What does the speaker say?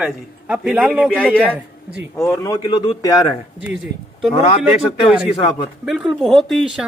है जी। अब फिलहाल 9 किलो तैयार है जी, और 9 किलो दूध तैयार है। जी जी। तो और आप देख सकते हो इसकी शराफत, बिल्कुल बहुत ही।